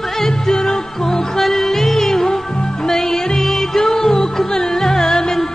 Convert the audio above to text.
اترك وخليهم ما يريدوك ظلام.